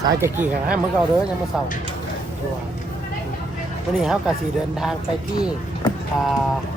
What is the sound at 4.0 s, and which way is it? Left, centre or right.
Speech, centre.